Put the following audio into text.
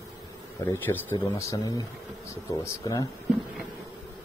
Tady je čerstvě donesený, se to leskne.